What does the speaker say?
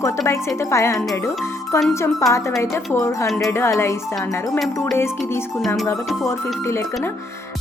కొత్త బైక్స్ అయితే 500, కొంచెం పాతవైతే 400 అలా ఇస్తా అన్నారు. మేము 2 డేస్కి తీసుకున్నాం కాబట్టి 450 లెక్కన.